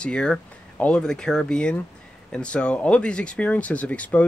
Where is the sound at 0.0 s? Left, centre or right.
Centre.